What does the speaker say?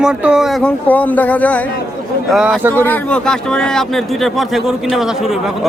আমার তো এখন কম দেখা যায়, আশা করি। কাস্টমার আপনার 2টার পর থেকে গরু কিনে বেচা শুরু হবে এখন।